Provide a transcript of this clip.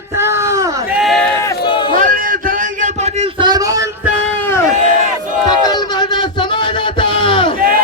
माननीय जरांगे पाटील साहेबांचा, सकल मराठा समाजाचा.